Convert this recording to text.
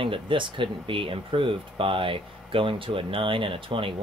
That this couldn't be improved by going to a 9 and a 21.